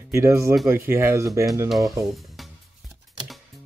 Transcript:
He does look like he has abandoned all hope.